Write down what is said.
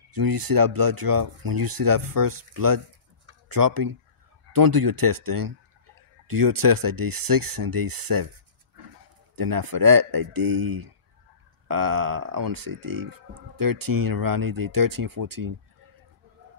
When you see that blood drop, when you see that first blood dropping, don't do your test then. Do your test at day 6 and day 7. Then after that, like day, I want to say day 13, around day 13, 14.